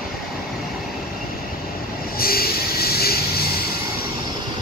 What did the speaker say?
(no speech)